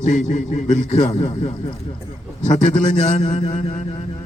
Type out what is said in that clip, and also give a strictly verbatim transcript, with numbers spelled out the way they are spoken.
വിൽക്കുകയാണ്. സത്യത്തിൽ ഞാൻ.